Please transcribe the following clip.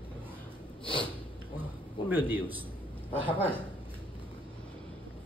Oh, meu Deus. Mas, rapaz.